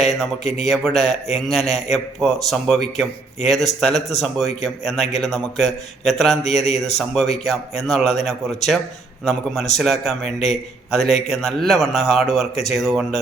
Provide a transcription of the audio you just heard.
നമുക്കിനി എവിടെ, എങ്ങനെ, എപ്പോൾ സംഭവിക്കും, ഏത് സ്ഥലത്ത് സംഭവിക്കും എന്നെങ്കിലും നമുക്ക് എത്രാം തീയതി ഇത് സംഭവിക്കാം എന്നുള്ളതിനെക്കുറിച്ച് നമുക്ക് മനസ്സിലാക്കാൻ വേണ്ടി അതിലേക്ക് നല്ലവണ്ണം ഹാർഡ് വർക്ക് ചെയ്തുകൊണ്ട്.